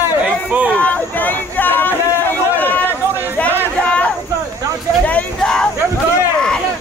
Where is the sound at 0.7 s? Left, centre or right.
Centre.